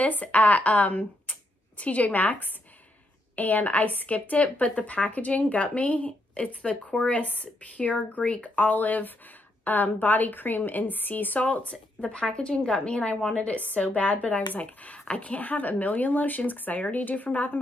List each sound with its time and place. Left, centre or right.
0.0 s a woman's voice: left
12.4 s a woman's voice: left
15.4 s speech: left